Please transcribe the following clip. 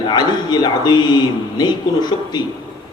আলিয়্যিল আযীম। নেই কোনো শক্তি।